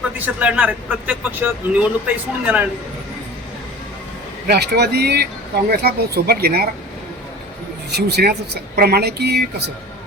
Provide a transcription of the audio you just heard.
प्रतिशत लढणार आहेत. प्रत्येक पक्ष निवडणूक काही सोडून देणार नाही. राष्ट्रवादी काँग्रेसला सोबत घेणार शिवसेनेचं प्रमाणे की कसं?